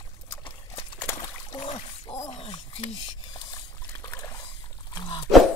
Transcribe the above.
โอ้ย โอ้ย